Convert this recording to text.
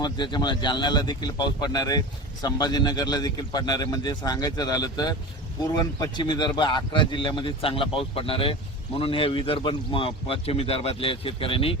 त्याच्यामुळे जालन्याला देखील पाऊस पडणार आहे, संभाजीनगरला देखील पडणार आहे. म्हणजे सांगायचं झालं तर पूर्व आणि पश्चिम विदर्भ 11 जिल्ह्यामध्ये चांगला पाऊस पडणार आहे. म्हणून हे विदर्भ आणि पश्चिम विदर्भातल्या शेतकऱ्यांनी.